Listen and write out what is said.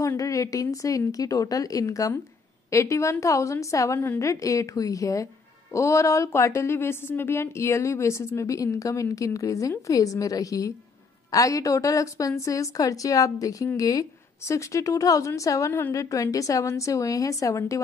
218 से इनकी total income 81,708 हुई है। Overall quarterly basis में भी and yearly basis में भी इनकम इनकी इंक्रीजिंग फेज में रही। आगे टोटल एक्सपेंसेस खर्चे आप देखेंगे 62,727 से हुए हैं।